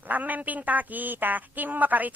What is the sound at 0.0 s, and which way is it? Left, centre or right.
Speech, right.